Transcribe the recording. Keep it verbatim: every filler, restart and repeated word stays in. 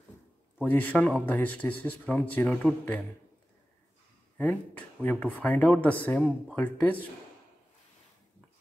Position of the hysteresis from zero to ten, and we have to find out the same voltage.